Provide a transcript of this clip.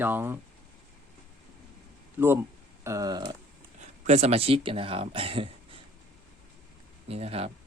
น้อง ร่วม เพื่อนสมาชิกนะครับ นี่นะครับ